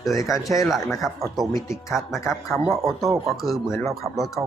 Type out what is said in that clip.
โดยการใช้หลักนะครับ automatic clutch นะครับคำว่า auto ก็คือเหมือนเราขับรถเข้า